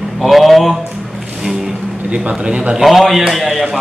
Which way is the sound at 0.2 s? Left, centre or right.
Centre.